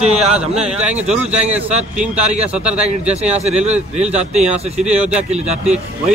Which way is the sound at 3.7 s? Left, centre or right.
Right.